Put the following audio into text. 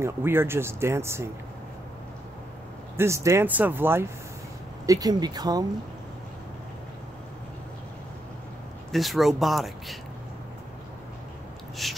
We are just dancing. This dance of life, it can become this robotic,